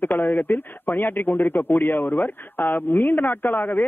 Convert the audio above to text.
கழகத்தில் பணியாற்றி கொண்டிருக்கக்கூடிய ஒருவர். நீண்ட நாட்களாகவே